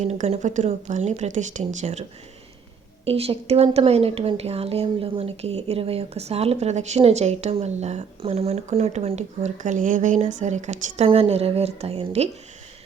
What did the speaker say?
గణపతి రూపాల్ని ప్రతిష్ఠించారు. ఈ శక్తివంతమైనటువంటి ఆలయంలో మనకి 21 సార్లు ప్రదక్షిణ చేయటం వల్ల మనం అనుకున్నటువంటి కోరికలు ఏవైనా సరే ఖచ్చితంగా నెరవేరుతాయండి.